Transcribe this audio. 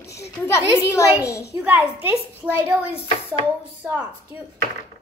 We got Beauty Loney. You guys, this Play-Doh is so soft. You.